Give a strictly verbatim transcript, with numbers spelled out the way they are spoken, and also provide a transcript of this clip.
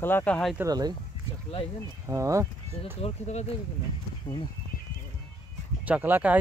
चकला कहा रहलै? चकला है ना। हाँ। जैसे तोर खेतवा देखे ना। चकला का।